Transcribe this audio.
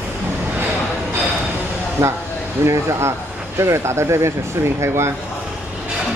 那你看一下啊，这个打到这边是视频开关。